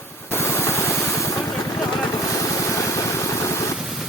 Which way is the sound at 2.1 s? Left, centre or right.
Left.